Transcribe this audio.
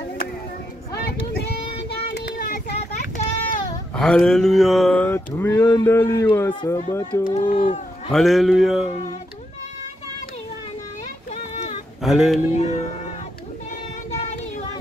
Haleluya, tumeandaliwa Sabato. Haleluya. Haleluya.